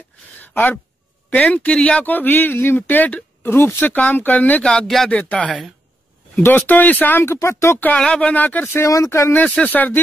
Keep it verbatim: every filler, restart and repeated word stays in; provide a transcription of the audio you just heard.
और पेन क्रिया को भी लिमिटेड रूप से काम करने का आज्ञा देता है। दोस्तों, इस आम के पत्तों का काढ़ा बनाकर सेवन करने से सर्दी।